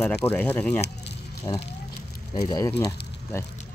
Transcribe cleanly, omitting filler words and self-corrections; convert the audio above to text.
Ta đã có rễ hết rồi cả nhà. Đây nè. Đây rễ rồi cả nhà. Đây.